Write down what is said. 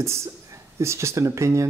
It's just an opinion.